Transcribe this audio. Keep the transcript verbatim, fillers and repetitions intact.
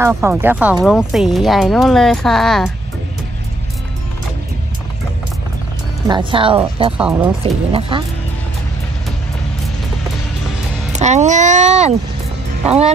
ของเจ้าของโรงสีใหญ่นู่นเลยค่ะ เราเช่าเจ้าของโรงสีนะคะ หาเงิน หาเงิน